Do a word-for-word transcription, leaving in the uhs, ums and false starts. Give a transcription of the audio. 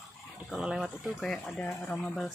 Jadi kalau lewat itu kayak ada aroma balsam.